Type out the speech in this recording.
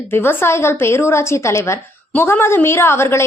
விவசாயிகள் பேரூராட்சி தலைவர் முகமது மீரா அவர்களை.